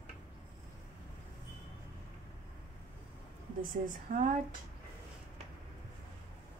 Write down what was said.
This is heart.